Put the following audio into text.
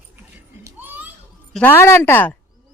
రాడంట.